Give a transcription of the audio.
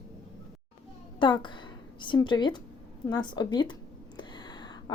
Так, всім привіт! У нас обід.